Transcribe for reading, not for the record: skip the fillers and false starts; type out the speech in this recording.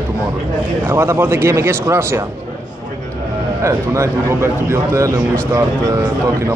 Tomorrow. What about the game against Croatia? Tonight we go back to the hotel and we start talking.